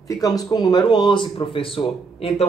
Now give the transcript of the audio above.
Ficamos com o número 11, professor. Então,